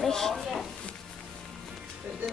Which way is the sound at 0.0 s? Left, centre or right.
Centre.